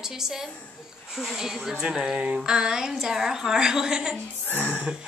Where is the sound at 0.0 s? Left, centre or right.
Centre.